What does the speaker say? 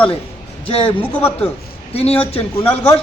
দলের যে মুখপাত্র তিনি হচ্ছেন কুণাল ঘোষ।